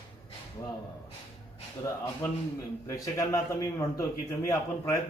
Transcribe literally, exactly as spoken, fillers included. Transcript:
वा वा वा. तर आपण प्रेक्षकांना आता मी म्हणतो की तुम्ही आपण प्रयत्न.